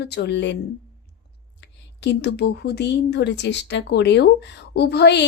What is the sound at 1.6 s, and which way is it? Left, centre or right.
A woman's voice, left.